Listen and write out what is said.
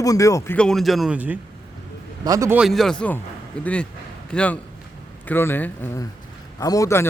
본대요. 비가 오는지 안 오는지. 난도 뭐가 있는 줄 알았어. 그랬더니 그냥 그러네. 예. 아무것도 아니야.